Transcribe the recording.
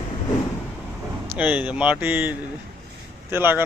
এই যে মাটিতে লাগানো।